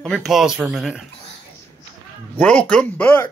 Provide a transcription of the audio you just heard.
Let me pause for a minute. Welcome back.